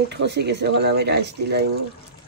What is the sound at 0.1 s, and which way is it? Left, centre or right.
Speech, right.